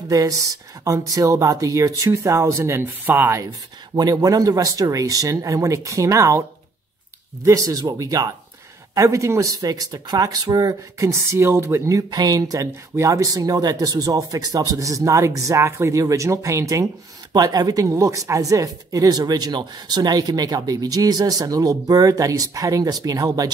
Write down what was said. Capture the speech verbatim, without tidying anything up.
This until about the year two thousand five, when it went under restoration, and when it came out, this is what we got. Everything was fixed. The cracks were concealed with new paint, and we obviously know that this was all fixed up, so this is not exactly the original painting, but everything looks as if it is original. So now you can make out baby Jesus and the little bird that he's petting that's being held by